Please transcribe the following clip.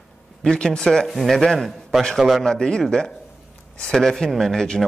Bir kimse neden başkalarına değil de selefin menhecine